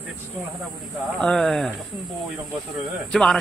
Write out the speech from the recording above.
이제 집중을 하다 보니까 예. 홍보 이런 것들을 좀 안.